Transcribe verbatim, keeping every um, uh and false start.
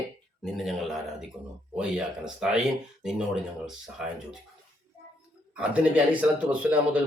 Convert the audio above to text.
നിന്നെ ഞങ്ങൾ ആരാധിക്കുന്നു. വഇയ്യാക നസ്തഈൻ, നിന്നോട് ഞങ്ങൾ സഹായം ചോദിക്കുന്നു. ആദം നബി അലൈഹി സ്വലാത്തു വസ്സലാം മുതൽ.